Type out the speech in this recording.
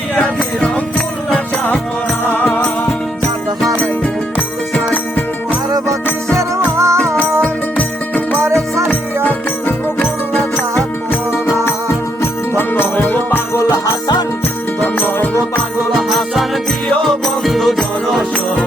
দিলাম ফুল্লা পরাণ। জাত হারাইমু কুল সারিমু আর বাকি শেরওয়ান, তোমারে সারিয়া দিলাম ফুল্লা পরাণ। ধন্য হইব পাগল হাসান, ধন্য হইব পাগল হাসান, দিও বন্ধু দর্শন।